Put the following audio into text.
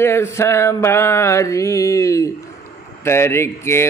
संभारी, तर्क।